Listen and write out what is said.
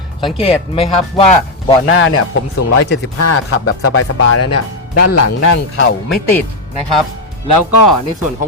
สังเกตไหมครับว่าเบาะหน้าเนี่ยผมสูง 175 ขับแบบสบายๆแล้วเนี่ยด้านหลังนั่งเข่าไม่ติดนะครับ แล้วก็ในส่วนของ